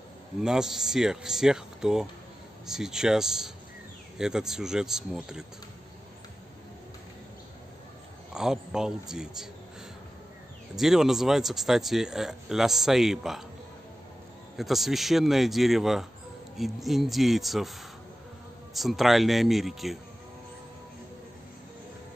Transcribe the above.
Нас всех, всех, кто сейчас этот сюжет смотрит. Обалдеть. Дерево называется, кстати, Ла Сейба. Это священное дерево индейцев Центральной Америки.